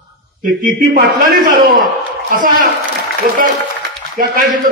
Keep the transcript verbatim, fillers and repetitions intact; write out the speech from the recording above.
ते केपी पाटलांनी चालवावा असा हा मुद्दा. त्या काय.